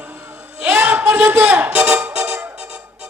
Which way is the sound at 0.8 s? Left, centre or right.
Right.